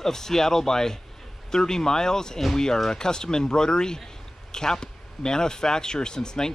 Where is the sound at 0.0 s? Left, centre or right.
Centre.